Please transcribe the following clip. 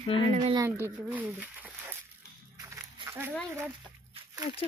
അണവലാണ്ടിന്റെ വീട് അവിടെ ഭയങ്കര.